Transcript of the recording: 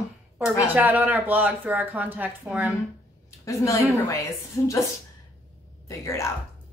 Or reach out on our blog through our contact form. There's a million different ways. Just figure it out.